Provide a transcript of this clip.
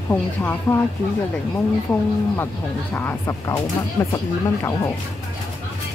紅茶花卷嘅檸檬蜂蜜紅茶19蚊，唔係12蚊9毫。